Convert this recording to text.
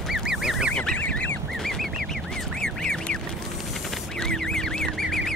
(no speech)